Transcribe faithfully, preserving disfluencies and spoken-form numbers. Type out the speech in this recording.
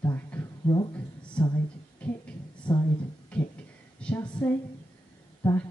Back, rock, side, kick, side, kick. Chassé, back.